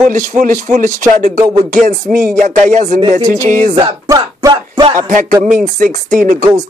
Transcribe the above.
Foolish, foolish, foolish, try to go against me. Yakayazi ndibetha intshiza. I pack a mean 16, it goes.